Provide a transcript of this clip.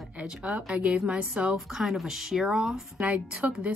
Edge up. I gave myself kind of a shear off, and I took this